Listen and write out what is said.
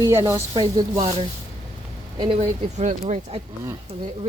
Sprayed with water. Anyway, it rains. I